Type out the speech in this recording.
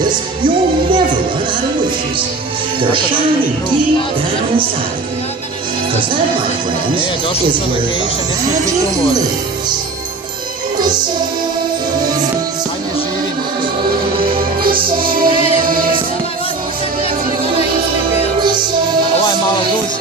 You'll never run out of wishes. They're shining deep down inside of you. 'Cause that, my friends, is where the magic lives. Wishes. Manje živimo. Wishes. Ovo je malo duže.